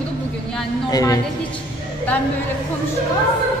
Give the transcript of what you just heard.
Bugün yani normalde hiç ben böyle konuşuyorum.